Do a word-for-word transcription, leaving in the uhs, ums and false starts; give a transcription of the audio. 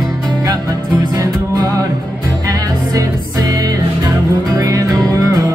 Got my toes in the water, ass in the sand, not a worry in the world.